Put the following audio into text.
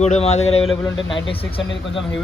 కూడా మా దగ్గర అవైలబుల్ ఉంటాయి. 96 అనేది కొంచెం హెవీ.